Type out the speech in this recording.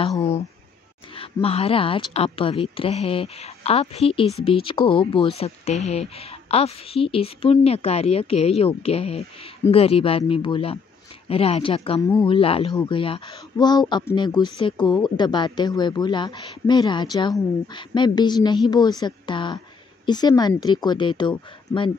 हो। महाराज, आप पवित्र हैं, आप ही इस बीज को बो सकते हैं, आप ही इस पुण्य कार्य के योग्य है, गरीब आदमी बोला। राजा का मुंह लाल हो गया। वह अपने गुस्से को दबाते हुए बोला, मैं राजा हूँ, मैं बीज नहीं बो सकता, इसे मंत्री को दे दो।